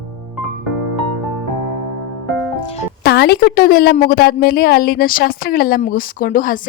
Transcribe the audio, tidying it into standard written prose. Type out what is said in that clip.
ತಾಳಿ ಕಟ್ಟೋದೆಲ್ಲ ಮುಗಿದಾದ್ಮೇಲೆ ಅಲ್ಲಿನ ಶಾಸ್ತ್ರಗಳೆಲ್ಲ ಮುಗಿಸ್ಕೊಂಡು.